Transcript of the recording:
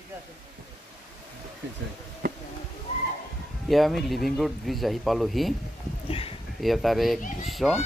এয়া আমি living road bridge আহি পালোহি। এয়া তাৰে এক দৃশ্য।